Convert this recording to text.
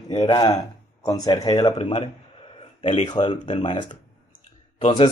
Era conserje ahí de la primaria, el hijo del maestro. Entonces,